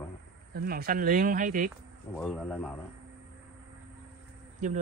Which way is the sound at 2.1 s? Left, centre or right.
Centre.